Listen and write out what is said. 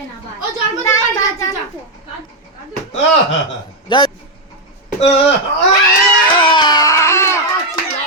ও জন্মদিন বাড়ি যাচ্ছে, যা। যা।